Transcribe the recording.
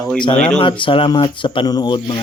Salamat, salamat sa panonood, mga.